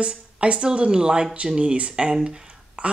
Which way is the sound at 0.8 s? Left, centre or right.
Right.